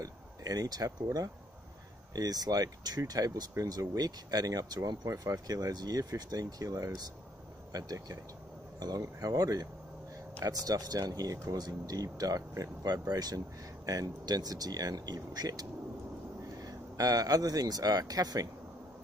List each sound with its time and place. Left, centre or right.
0.0 s speech: right
16.6 s speech: right